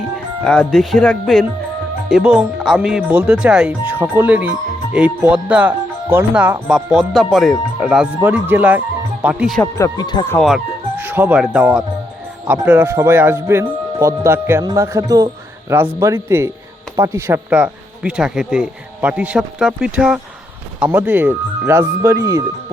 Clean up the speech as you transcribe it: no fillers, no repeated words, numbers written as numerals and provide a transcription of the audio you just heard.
দেখে রাখবেন। এবং আমি বলতে চাই সকলেরই এই পদ্মা কন্যা বা পদ্মাপাড়ের রাজবাড়ী জেলায় পাটিসাপটা পিঠা খাওয়ার সবার দাওয়াত। আপনারা সবাই আসবেন পদ্মা কন্যা খ্যাত রাজবাড়িতে পাটিসাপটা পিঠা খেতে। পাটিসাপটা পিঠা আমাদের রাজবাড়ির।